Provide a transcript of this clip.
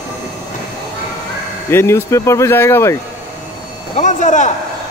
ये न्यूज़पेपर पे जाएगा भाई। Come on, Sarah.